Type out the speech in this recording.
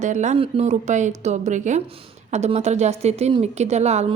ಅದೆಲ್ಲ 100 ರೂಪಾಯಿ ಇತ್ತು ಒಬ್ಬರಿಗೆ. ಅದು ಮಾತ್ರ ಜಾಸ್ತಿ ಇತ್ತು. ಇನ್ನು ಮಿಕ್ಕಿದ್ದೆಲ್ಲ.